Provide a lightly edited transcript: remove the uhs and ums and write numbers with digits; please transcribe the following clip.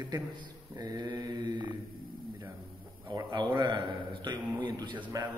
Temas. Mira, ahora estoy muy entusiasmado.